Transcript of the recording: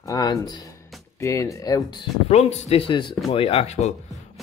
And being out front, this is my actual